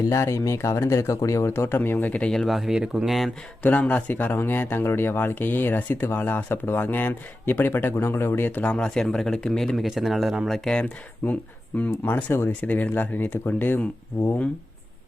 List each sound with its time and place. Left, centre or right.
0.1 s speech: left
1.6 s speech: left
2.0 s speech: left
2.3 s speech: centre
2.7 s speech: centre
3.1 s speech: centre
3.6 s speech: left
4.1 s speech: left
4.8 s speech: left
8.6 s speech: centre
9.7 s speech: centre
10.7 s speech: centre
12.3 s speech: left
12.6 s speech: left